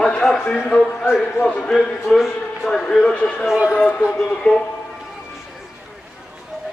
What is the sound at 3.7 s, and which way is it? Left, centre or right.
Speech, left.